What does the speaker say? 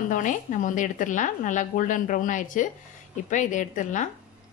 வந்தோடனே நம்ம வந்து எடுத்துடலாம். நல்லா கோல்டன் ப்ரௌன் ஆயிடுச்சு. இப்போ இதை எடுத்துடலாம்.